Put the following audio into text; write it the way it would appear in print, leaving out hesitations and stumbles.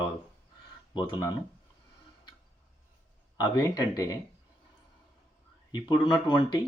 పోతున్నాను. అవేంటంటే, ఇప్పుడున్నటువంటి